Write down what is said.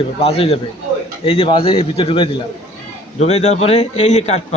বাজ হয়ে যাবে। এই যে বাজে এর ভিতরে ঢুকে দিলাম, ঢুকে দেওয়ার পরে এই যে কাট।